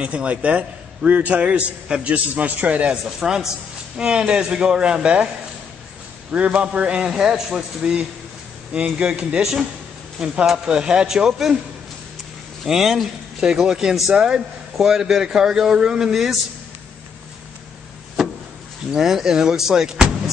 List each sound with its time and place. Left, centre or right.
0.0 s a man's voice: right
3.2 s a man's voice: centre
6.3 s a man's voice: right
7.0 s a man's voice: centre
9.4 s a man's voice: centre
12.6 s a man's voice: centre
18.9 s a man's voice: centre